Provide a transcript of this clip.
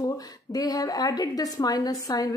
They have added this minus sign.